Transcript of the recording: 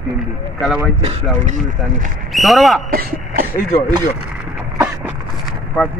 Bi kalabanci fila olu bɛ taa ni cɛkɔrɔba, i jɔ, i jɔ. Papiye.